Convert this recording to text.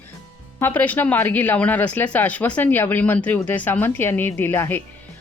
हा प्रश्न मार्गी लावणार असल्याचं आश्वासन यावेळी मंत्री उदय सामंत यांनी दिलं आहे.